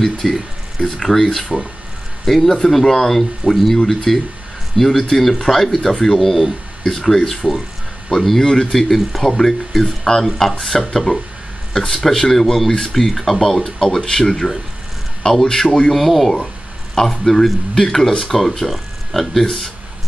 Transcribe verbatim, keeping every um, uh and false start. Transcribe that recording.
Nudity is graceful. Ain't nothing wrong with nudity. Nudity in the private of your home is graceful, but nudity in public is unacceptable, especially when we speak about our children. I will show you more of the ridiculous culture that this.